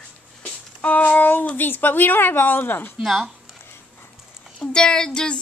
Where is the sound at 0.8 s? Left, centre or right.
Left.